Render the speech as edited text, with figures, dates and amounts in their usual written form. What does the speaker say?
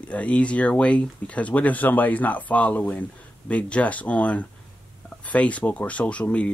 Easier way, because what if somebody's not following Big Juss on Facebook or social media?